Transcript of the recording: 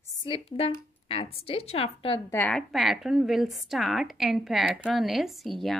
Slip the edge stitch. After that pattern will start and pattern is yarn.